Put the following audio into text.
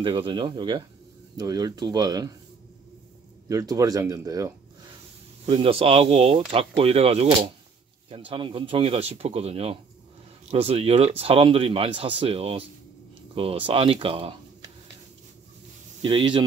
되거든요. 요게 요 12발, 12발이 장전돼요. 그래서 이제 싸고 작고 이래 가지고 괜찮은 권총이다 싶었거든요. 그래서 여러 사람들이 많이 샀어요. 그 싸니까. 이래 이전.